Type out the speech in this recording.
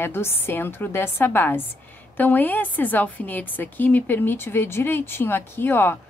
Do centro dessa base. Então, esses alfinetes aqui me permite ver direitinho aqui, ó,